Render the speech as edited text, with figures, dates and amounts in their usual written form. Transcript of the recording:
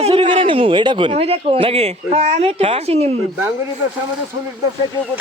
চুরি করে নিমু, এটা কোন ওইটা কোন? নাকি? হ্যাঁ, আমি একটু হ্যাঁ? বেশি নিমু। বাঙ্গুরি ব্যবসা আমাদের সলিড ব্যবসা কেউ।